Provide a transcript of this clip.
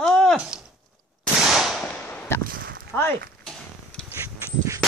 はい。